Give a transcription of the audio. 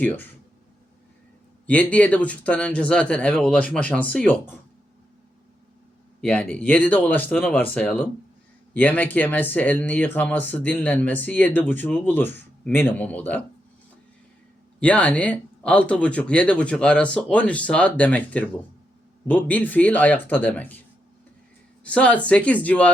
7-7.30'dan önce zaten eve ulaşma şansı yok. Yani 7'de ulaştığını varsayalım. Yemek yemesi, elini yıkaması, dinlenmesi 7.30'u bulur. Minimum o da. Yani 6.30-7.30 arası 13 saat demektir bu. Bu bilfiil ayakta demek. Saat 8 civarı.